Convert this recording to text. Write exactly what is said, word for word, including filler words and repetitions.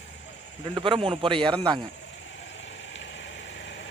ரெண்டு பேரும் மூணு பேரும் இறந்தாங்க.